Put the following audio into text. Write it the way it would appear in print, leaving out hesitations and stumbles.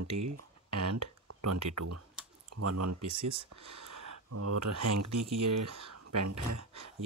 20 and 22, 1 1 pieces. और हैंगली की ये पैंट है।